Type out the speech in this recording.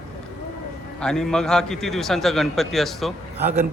आणि मग हा किती दिवसांचा गणपती असतो? हा.